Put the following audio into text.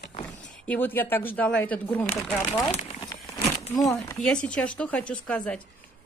И вот я так ждала этот грунт Агробалт. Но я сейчас что хочу сказать.